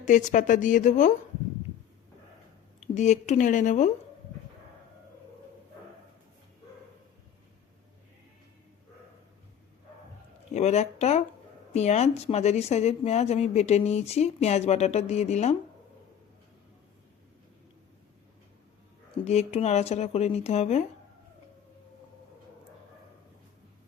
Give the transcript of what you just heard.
তেজপাতা দিয়ে দেবো, দিয়ে একটু নেড়ে নেব। এবার একটা পেঁয়াজ, মাঝারি সাইজের পেঁয়াজ আমি বেটে নিয়েছি, পেঁয়াজ বাটাটা দিয়ে দিলাম। দিয়ে একটু নাড়াচাড়া করে নিতে হবে।